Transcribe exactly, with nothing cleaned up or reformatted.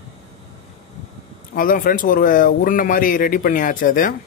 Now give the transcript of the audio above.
அவ்வளோதான் ஃப்ரெண்ட்ஸ், ஒரு உருண்டை மாதிரி ரெடி பண்ணியாச்சு அது.